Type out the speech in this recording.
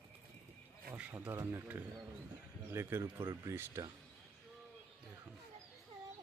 অসাধারণ একটি লেকের উপরে ব্রিজটা দেখুন।